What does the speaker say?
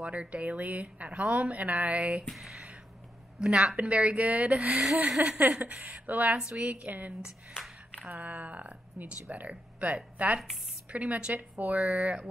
Water daily at home, and I've not been very good the last week, and need to do better. But that's pretty much it for